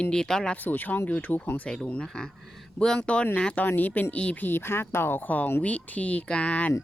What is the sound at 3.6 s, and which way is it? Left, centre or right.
Speech, left.